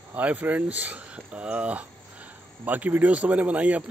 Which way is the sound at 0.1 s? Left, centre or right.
Right.